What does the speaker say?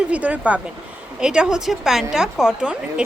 ভিতরে পাবেন। এটা হচ্ছে প্যান্টটা কটন।